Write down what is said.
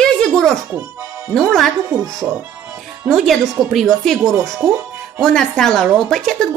Привези горошку. Ну ладно, хорошо. Ну, дедушку привез ей горошку. Она стала лопать этот.